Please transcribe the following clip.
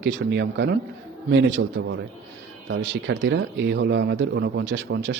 কিছু নিয়মকানুন মেনে চলতে পারে। তাহলে শিক্ষার্থীরা, এই হলো আমাদের 49-50।